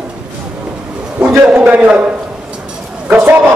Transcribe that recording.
Kun je kun gani, ka saba.